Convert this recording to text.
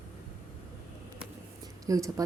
ಇವಾಗ ಚಪಾತಿ.